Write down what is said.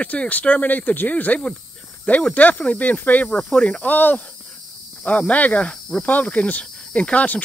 To exterminate the Jews, they would definitely be in favor of putting all MAGA Republicans in concentration.